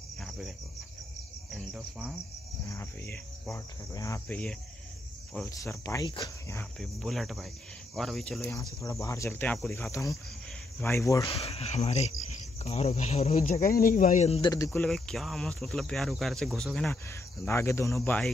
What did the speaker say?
यहाँ पे देखो इंडो फार्म, यहाँ पे ये वाटर, यहाँ पे ये पल्सर बाइक, यहाँ पे बुलेट बाइक। और अभी चलो यहाँ से थोड़ा बाहर चलते हैं, आपको दिखाता हूँ भाई वो हमारे कार वगैरह और जगह ही नहीं भाई अंदर देखो लगा क्या मस्त, मतलब प्यार उकार से घुसोगे ना आगे दोनों बाइक।